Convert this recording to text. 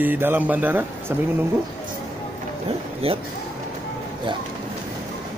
Di dalam bandara sambil menunggu. Ya, lihat. Ya.